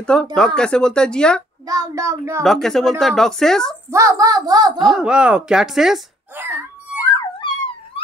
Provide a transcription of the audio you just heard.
तो डॉग कैसे बोलता है जिया? Dog dog dog. Dog कैसे बोलता है? Dog says वाह, कैट सेस।